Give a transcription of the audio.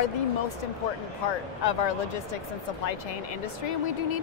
The most important part of our logistics and supply chain industry, and we do need